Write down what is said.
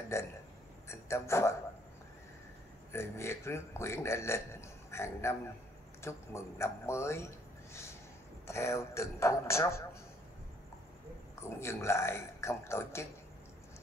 Đình, đến tắm Phật, rồi việc rước quyển đại lịch hàng năm chúc mừng năm mới theo từng phun sóc cũng dừng lại, không tổ chức.